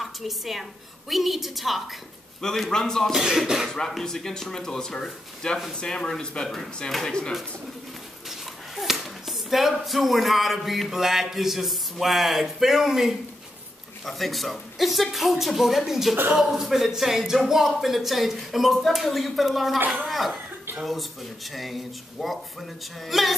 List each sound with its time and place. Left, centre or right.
0.0 s speech: centre
2.4 s speech: centre
3.1 s speech: centre
3.6 s speech: centre
8.3 s speech: centre